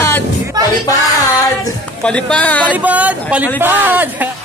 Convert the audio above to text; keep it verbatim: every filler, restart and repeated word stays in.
Palipad! Palipad! Palipad! Palipad!